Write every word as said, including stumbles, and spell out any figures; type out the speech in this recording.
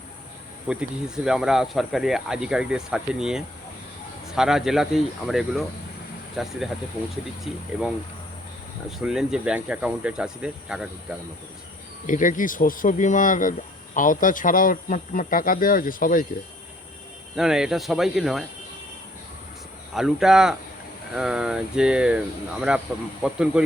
প্রতীকী হিসেবে আমরা সরকারি আধিকারিকদের সাথে নিয়ে সারা জেলাতেই আমরা এগুলো চাষিদের হাতে পৌঁছে দিচ্ছি এবং শুনলেন যে ব্যাংক অ্যাকাউন্টে চাষিদের টাকা ঢুকতে আরম্ভ করেছে। এটা কি শস্য বিমার আওতা ছাড়াও টাকা দেওয়া হয়েছে সবাইকে? না না, এটা সবাইকে নয়। আলুটা যে আমরা পত্তন করি।